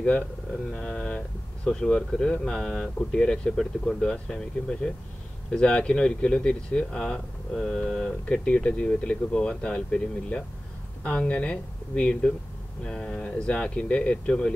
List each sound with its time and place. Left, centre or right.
0.7 s speech: centre